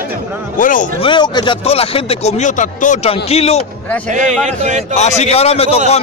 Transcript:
Bueno, veo que ya toda la gente comió, está todo tranquilo. Gracias, hermano. Así que ahora me tocó a